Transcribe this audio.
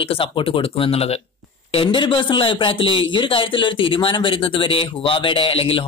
Support കൊടുക്കുമെന്നുള്ളത്. എന്റെ ഒരു personal അഭിപ്രായത്തിൽ ഈ ഒരു കാര്യത്തിൽ ഒരു തീരുമാനം വരുന്നത് വരെ ഹുവാവേയുടെ അല്ലെങ്കിൽ